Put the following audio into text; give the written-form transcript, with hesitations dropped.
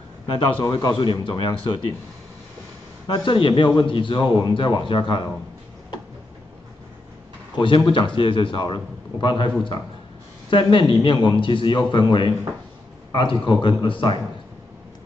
那到时候会告诉你们怎么样设定。那这里也没有问题，之后我们再往下看哦。我先不讲 CSS 好了，我怕太复杂。在 main 里面，我们其实又分为 article 跟 aside。